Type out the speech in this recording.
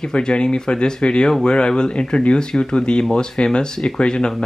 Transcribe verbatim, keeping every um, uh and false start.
Thank you for joining me for this video where I will introduce you to the most famous equation of